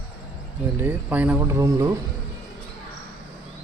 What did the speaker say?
అండి పైన కూడా రూమ్లు.